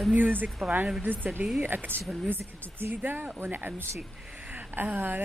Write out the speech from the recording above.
Music طبعا أنا بالنسبة لي أكتشف ال music الجديدة وأنا أمشي.